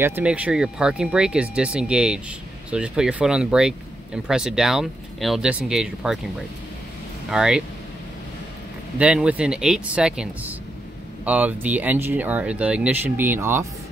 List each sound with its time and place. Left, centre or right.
0.0 s speech: centre
7.2 s speech: centre
8.9 s speech: centre